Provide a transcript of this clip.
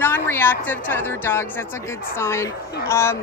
Non-reactive to other dogs, that's a good sign.